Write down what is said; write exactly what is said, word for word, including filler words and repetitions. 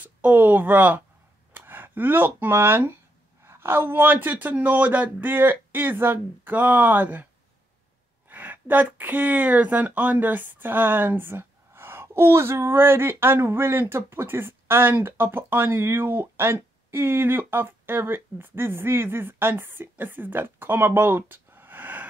Over. Look, man, I want you to know that there is a God that cares and understands, who's ready and willing to put his hand upon you and heal you of every diseases and sicknesses that come about.